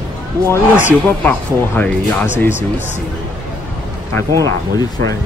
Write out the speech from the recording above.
哇！呢個小北百貨係24小時，大江南嗰啲 friend。